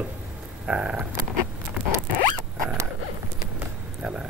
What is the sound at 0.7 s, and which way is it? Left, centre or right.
Speech, right.